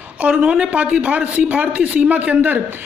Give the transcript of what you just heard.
और उन्होंने भारतीय सीमा के अंदर।